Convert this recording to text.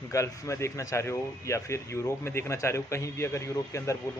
Gulf में देखना चाह रहे हो या फिर यूरोप में देखना चाह रहे हो, कहीं भी अगर यूरोप के अंदर बोलूँ।